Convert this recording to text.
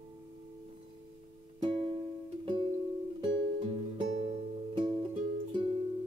(no speech)